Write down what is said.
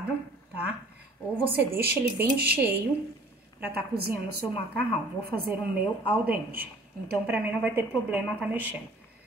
Tá? Ou você deixa ele bem cheio pra tá cozinhando o seu macarrão. Vou fazer o meu al dente. Então, pra mim não vai ter problema tá mexendo.